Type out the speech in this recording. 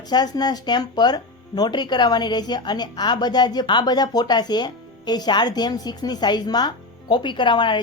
50ના stamp પર notary કરાવવાની રહેશે અને આ બધા ફોટા છે એ 4x6ની સાઇઝમાં કોપી કરાવવાના રહેશે.